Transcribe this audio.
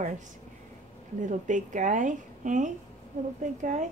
Little big guy, hey? Little big guy.